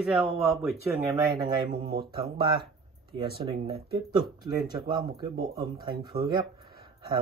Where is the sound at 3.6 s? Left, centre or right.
Centre.